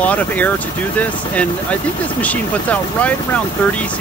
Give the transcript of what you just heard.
Lot of air to do this, and I think this machine puts out right around 30